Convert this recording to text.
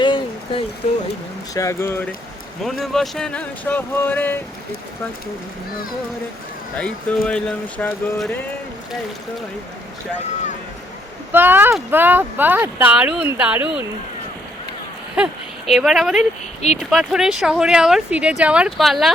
তাই তো আইলাম সাগরে, মন বসে না শহরে, ইট পাথরের নগরে, তাই তো আইলাম সাগরে, তাই তো আইলাম সাগরে। বাহ বাহ বাহ, দারুণ দারুণ। এবার আমাদের ইট পাথরের শহরে আবার ফিরে যাওয়ার পালা।